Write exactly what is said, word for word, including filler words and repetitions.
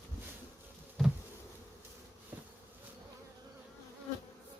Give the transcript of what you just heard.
(no speech)